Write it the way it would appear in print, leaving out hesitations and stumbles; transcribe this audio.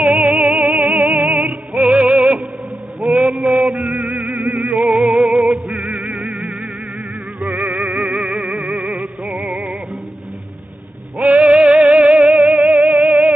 Alla mia diletta.